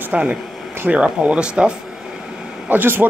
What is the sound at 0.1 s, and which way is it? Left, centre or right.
Speech, right.